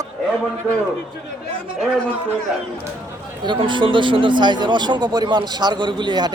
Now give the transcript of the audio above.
এরকম সুন্দর সুন্দর সাইজের অসংখ্য পরিমাণ ষাঁড় গরুগুলি এই হাটে।